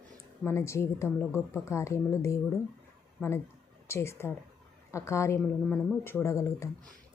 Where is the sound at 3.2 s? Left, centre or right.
Centre.